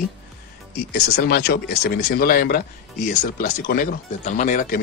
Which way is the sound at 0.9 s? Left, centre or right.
Left.